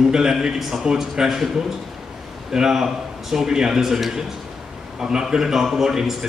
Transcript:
Google Analytics supports crash reports. There are so many other solutions. I'm not going to talk about any specific.